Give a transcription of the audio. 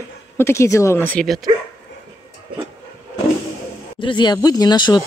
Вот такие дела у нас, ребят. Друзья, будни нашего